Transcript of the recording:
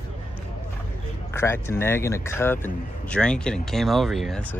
Cracked an egg in a cup and drank it and came over here. That's what.